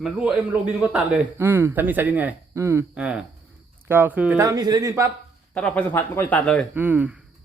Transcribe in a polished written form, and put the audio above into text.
มันรั่วเอ้ยมันลงดินก็ตัดเลย อืม ถ้ามีสายดินไง อืม เออ ก็คือ แต่ถ้ามันมีสายดินปั๊บถ้าเราไปสัมผัสมันก็จะตัดเลย อืม